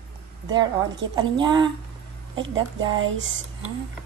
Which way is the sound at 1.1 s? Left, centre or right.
Centre.